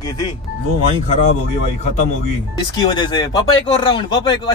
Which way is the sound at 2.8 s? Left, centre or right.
Centre.